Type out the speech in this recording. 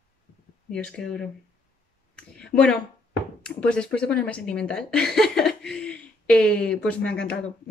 Dios, qué duro. Bueno, pues después de ponerme sentimental, pues me ha encantado.